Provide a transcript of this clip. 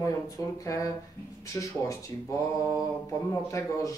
Moją córkę w przyszłości, bo pomimo tego,